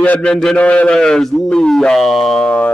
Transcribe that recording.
Edmonton Oilers, Leon.